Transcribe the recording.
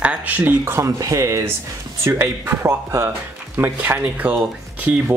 Actually compares to a proper mechanical keyboard.